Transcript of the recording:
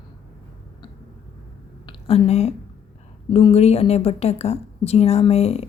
અને ડુંગળી અને બટાકા ઝીણા મેં.